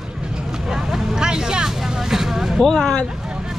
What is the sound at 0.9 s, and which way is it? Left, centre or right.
Speech, centre.